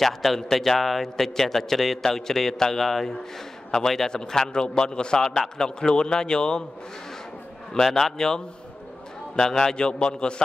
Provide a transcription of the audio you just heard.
ចាស់ទៅបន្តិចហើយ បន្តិចចេះតែជ្រេទៅជ្រេទៅហើយ។ អ្វីដែលសំខាន់ រកបុណ្យកុសលដាក់ក្នុងខ្លួនណាញោម មែនអត់ញោម? ហ្នឹងហើយ យកបុណ្យកុស